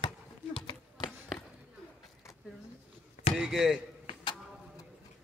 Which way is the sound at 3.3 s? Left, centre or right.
Centre.